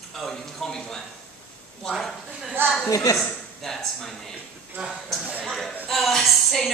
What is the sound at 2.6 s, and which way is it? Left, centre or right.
Speech, right.